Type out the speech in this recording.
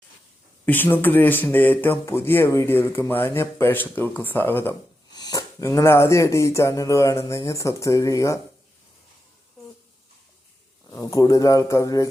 വിഷ്ണു ക്രിയേഷന്റെ ഏറ്റവും പുതിയ വീഡിയോയിലേക്ക് മാന്യ പ്രേക്ഷകർക്ക് സ്വാഗതം. നിങ്ങൾ ആദ്യമായിട്ട് ഈ ചാനൽ കാണുന്നെങ്കിൽ സബ്സ്ക്രൈബ് ചെയ്യുക, കൂടുതൽ ആൾക്കാരിലേക്ക്.